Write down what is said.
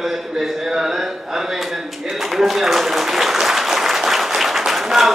கழகத்துடைய செயலாளர் அருமையண்ணன் எல் மூர்த்தி அவர்களுக்கு அண்ணா.